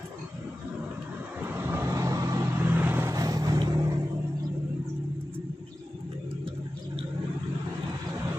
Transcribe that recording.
(no speech)